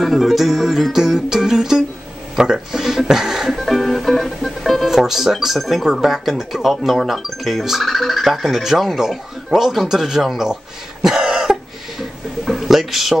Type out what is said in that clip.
Do, do, do, do, do, do. Okay. 4-6, I think we're back in the... Oh, no, we're not in the caves. Back in the jungle. Welcome to the jungle. Lakeshore.